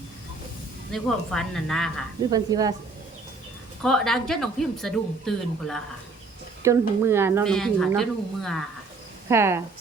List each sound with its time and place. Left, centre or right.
0.9 s a woman's voice: centre
2.3 s speech: centre
3.8 s a woman's voice: centre
6.6 s a woman's voice: centre